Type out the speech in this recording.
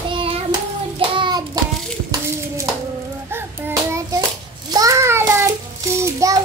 Merah muda dan biru, meletus balon hijau.